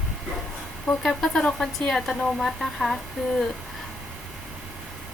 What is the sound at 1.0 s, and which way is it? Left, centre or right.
A woman's voice, centre.